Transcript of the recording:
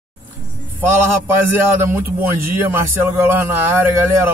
Fala, rapaziada, muito bom dia, Marcelo Gaiola na área, galera.